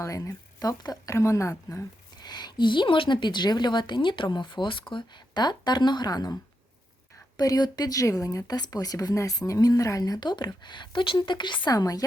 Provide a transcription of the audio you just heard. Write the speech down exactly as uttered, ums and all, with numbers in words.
Малини, тобто ремонтантною. Її можна підживлювати нітроамофоскою та тарнограном. Період підживлення та спосіб внесення мінеральних добрив точно такий ж самий,